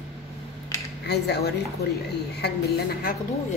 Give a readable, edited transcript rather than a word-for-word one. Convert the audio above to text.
عايزه اوريكم الحجم اللي أنا هاخده.